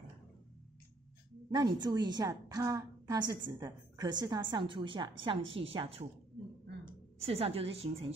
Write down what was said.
那你注意一下，它是直的，可是它上粗下上细下粗，事实上就是形成。